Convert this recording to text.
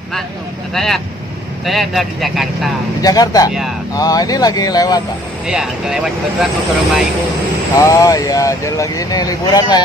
Maklum, saya dari Jakarta. Di Jakarta? Iya. Oh, ini lagi lewat, Pak? Iya, lewat kebetulan mau ke rumah ibu. Oh iya, jadi lagi ini liburan lah.